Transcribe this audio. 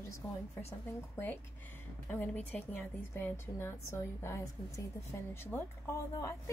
Just going for something quick. I'm going to be taking out these Bantu knots so you guys can see the finished look. Although I think